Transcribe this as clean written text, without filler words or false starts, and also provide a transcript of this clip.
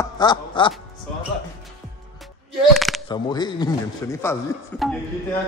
Só andar. Você vai morrer aí, menino. Você nem faz isso. E aqui tem a